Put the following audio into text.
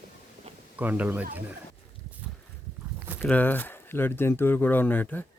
కొండల మధ్యన. ఇక్కడ ఇలాంటి జంతువులు కూడా ఉన్నాయట.